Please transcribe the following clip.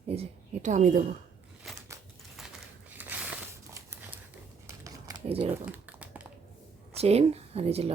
এই যে এটা আমি দেবো, এই যে এরকম চেন আর এই যে।